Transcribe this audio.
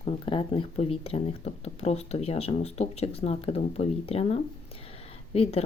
Конкретних повітряних, тобто просто в'яжемо стовпчик з накидом повітряна. Від